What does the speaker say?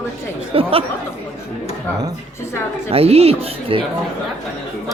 Społeczeństwo. O to chodzi. Czy zaakceptują, A idź ty. czy nie, prawda?